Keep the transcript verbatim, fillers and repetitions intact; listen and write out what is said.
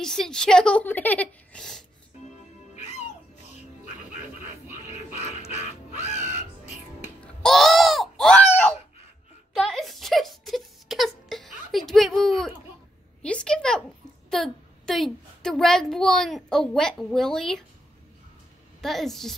And gentlemen. Oh! Oh! That is just disgusting. Wait, wait, wait, wait. You just give that the the the red one a wet willy. That is just.